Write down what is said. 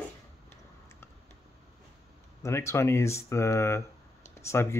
The next one is the Cyber